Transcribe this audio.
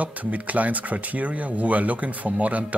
To meet clients' criteria who were looking for modern.